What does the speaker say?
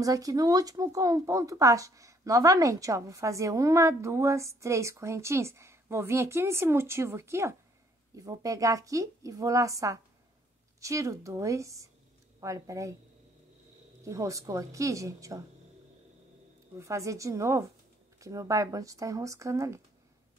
Aqui no último com um ponto baixo. Novamente, ó, vou fazer uma, duas, três correntinhas. Vou vir aqui nesse motivo aqui, ó, e vou pegar aqui e vou laçar. Tiro dois. Olha, peraí. Enroscou aqui, gente, ó. Vou fazer de novo, porque meu barbante tá enroscando ali.